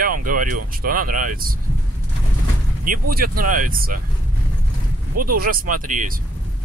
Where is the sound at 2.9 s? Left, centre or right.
Right.